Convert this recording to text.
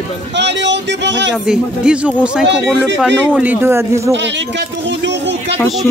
Allez, on débarrasse. Regardez, 10 euros, 5 euros le panneau, les deux à 10 euros. Allez, 4 euros, 2 euros, 4 euros.